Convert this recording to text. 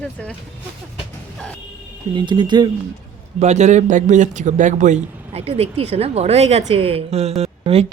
নিচে নিচে বাজারে ব্যাগ বয়ে যাচ্ছি গো, ব্যাগ বই। একটু দেখতিস না, বড় হয়ে গেছে। আমি।